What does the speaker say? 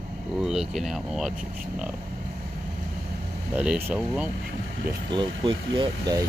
Looking out and watching snow. But it's so lonesome. Just a little quickie update.